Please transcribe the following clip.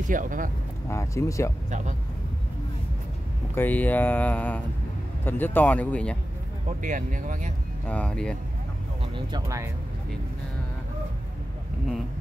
Triệu các bác. À, 90 triệu. Dạ vâng. Một cây thân rất to nha quý vị nhé. Cốt điền nha các bác nhé. À, điền. Còn những chậu này đến.